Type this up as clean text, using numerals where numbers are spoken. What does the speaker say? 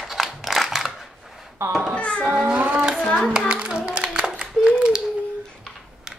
Awesome.